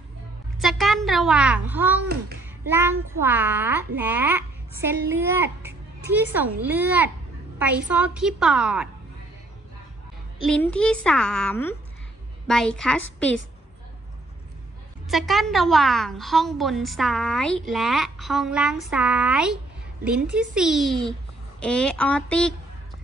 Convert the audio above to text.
จะกั้นระหว่างห้องล่างขวาและเส้นเลือดที่ส่งเลือดไปฟอกที่ปอด ลิ้นที่ 3 ไบคัสปิด จะกั้นระหว่างห้องบนซ้ายและห้องล่างซ้าย ลิ้นที่ 4 เอออร์ติก